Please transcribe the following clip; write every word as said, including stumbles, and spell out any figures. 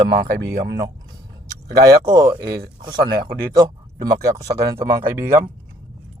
Mga kaibigan, no. Kagaya ko, eh, ako sanay ako dito. Lumaki ako sa ganito, mga kaibigan.